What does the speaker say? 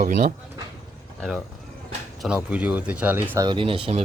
ဟုတ်ပြီနော်။အဲ့တော့ကျွန်တော်ဗီဒီယိုသေချာလေးစာရွက်လေးနဲ့ရှင်းပြ။